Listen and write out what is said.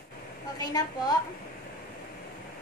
Okay na po.